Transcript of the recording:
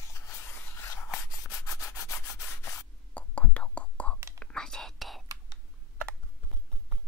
こことここ混ぜて。